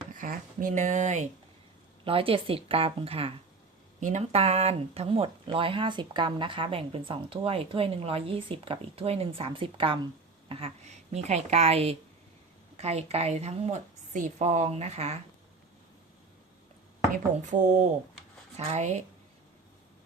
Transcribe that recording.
นะคะ มีเนย 170 กรัมค่ะ มีน้ำตาลทั้งหมด 150 กรัมนะคะ แบ่งเป็น 2 ถ้วย ถ้วยหนึ่ง120 กับอีกถ้วยหนึ่ง30 กรัมนะคะ มีไข่ไก่ ไข่ไก่ทั้งหมด 4 ฟองนะคะ มีผงฟูใช้